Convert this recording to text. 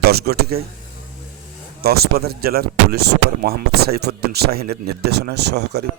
10 ঘটিকায় কক্সবাজার জেলার police super Mohammad Saifuddin শাহীনের নির্দেশনায় সহকারী।